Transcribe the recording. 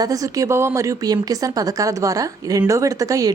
సుఖీభవ మరియు పీఎం కిసాన్ పథకాల ద్వారా రెండో విడతగా